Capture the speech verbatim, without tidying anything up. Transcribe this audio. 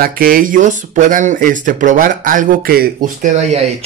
Que ellos puedan este, probar algo que usted haya hecho.